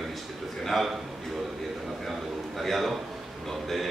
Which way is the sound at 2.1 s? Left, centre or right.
Centre.